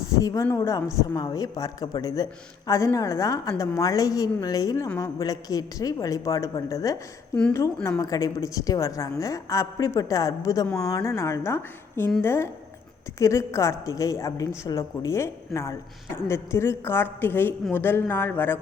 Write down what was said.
சிவனோட அம்சமாகவே பார்க்கப்படுது. அதனால தான் அந்த மலையின் மலையில் நம்ம விளக்கேற்றி வழிபாடு பண்ணுறதை இன்றும் நம்ம கடைபிடிச்சிட்டு வர்றாங்க. அப்படிப்பட்ட அற்புதமான நாள் தான் இந்த திருக்கார்த்திகை அப்படின்னு சொல்லக்கூடிய நாள். இந்த திருக்கார்த்திகை முதல் நாள் வர.